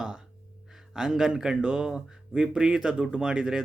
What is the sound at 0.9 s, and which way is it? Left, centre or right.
Speech, centre.